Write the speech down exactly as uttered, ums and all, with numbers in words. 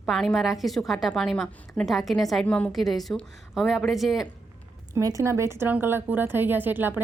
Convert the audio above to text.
પાણીમાં રાખીશું, ખાટા પાણીમાં, અને ઢાંકીને સાઈડમાં મૂકી દઈશું. હવે આપણે જે મેથીના બેથી ત્રણ કલાક પૂરા થઈ ગયા છે એટલે આપણે.